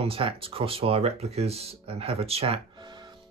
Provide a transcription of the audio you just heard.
Contact Crossfire Replicas and have a chat.